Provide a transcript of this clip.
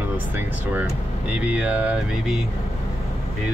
Of those things to where maybe.